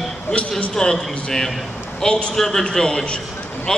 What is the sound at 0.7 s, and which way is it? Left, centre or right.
Speech, centre.